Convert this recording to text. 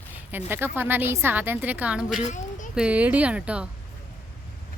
എന്തൊക്കെ പറഞ്ഞാലും ഈ സാധനത്തിനെ കാണുമ്പോൾ ഒരു പേടിയാണ് കേട്ടോ.